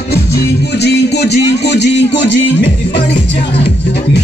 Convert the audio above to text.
कुजी कुजी कुजी कुजी कुजी मेरी बणी जा।